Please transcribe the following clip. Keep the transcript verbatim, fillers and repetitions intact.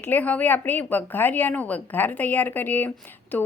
એટલે હવે આપણે વઘારિયાનો વઘાર તૈયાર કરીએ. તો.